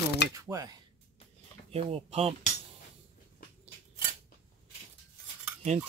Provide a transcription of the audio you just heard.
Sure which way. It will pump into.